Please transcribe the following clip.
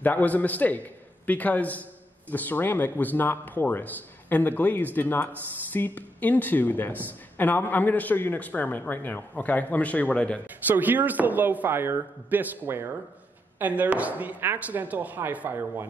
That was a mistake because the ceramic was not porous and the glaze did not seep into this. And I'm gonna show you an experiment right now, okay? Let me show you what I did. So here's the low fire bisqueware, and there's the accidental high fire one.